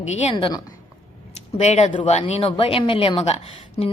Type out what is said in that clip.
ಎಂದನು. ಬೇಡ ಧ್ರುವ, ನೀನೊಬ್ಬ MLA ಮಗ. ನಿನ್ನ.